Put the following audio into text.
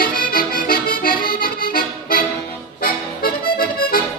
(no speech)